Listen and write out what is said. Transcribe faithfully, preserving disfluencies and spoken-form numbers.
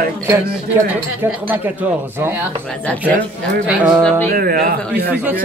quatre-vingt-quatorze ans. Okay. Uh,